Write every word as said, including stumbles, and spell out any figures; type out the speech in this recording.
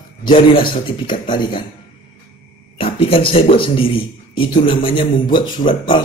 Jadilah sertifikat tadi kan. Tapi kan saya buat sendiri. Itu namanya membuat surat palsu.